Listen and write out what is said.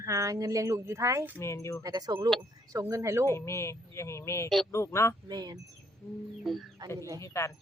หาเงินเลี้ยงลูกอยู่ไทย แม่นอยู่ แล้วก็ส่งลูกส่งเงินให้ลูก ให้แม่ให้แม่กับลูกเนาะ แม่น อัน ก็ นี้แหละ ดีคือกัน